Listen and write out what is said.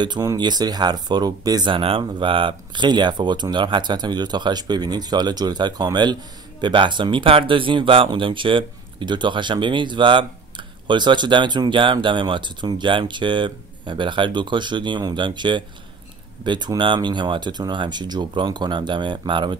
بهتون یه سری حرفا رو بزنم و خیلی حرفا باتون دارم. حتما حتما ویدیو رو تا آخرش ببینید که حالا جلوتر کامل به بحثا می‌پردازیم و امیدوارم که ویدیو تا آخرش هم ببینید. و خلاصه بچه‌ها دمتون گرم، دم حمایتتون گرم که بالاخره 2K شدیم. امیدوارم که بتونم این حمایتتون رو همیشه جبران کنم. دم مرامتون.